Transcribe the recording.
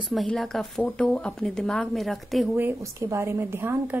उस महिला का फोटो अपने दिमाग में रखते हुए उसके बारे में ध्यान।